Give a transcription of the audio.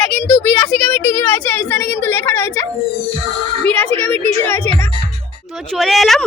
কিন্তু 82 কেবির ডিজি রয়েছে, এই স্থানে কিন্তু লেখা রয়েছে 82 কেবির ডিজি রয়েছে এটা। তো চলে এলাম।